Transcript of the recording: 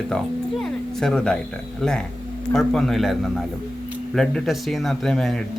എടുത്തോ? ചെറുതായിട്ട് അല്ലേ? കുഴപ്പമൊന്നുമില്ലായിരുന്നു. എന്നാലും ബ്ലഡ് ടെസ്റ്റ് ചെയ്യുന്ന അത്രയും വേദന.